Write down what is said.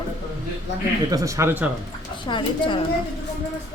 এটা আছে 4.5 আনা। 4.5 আনা।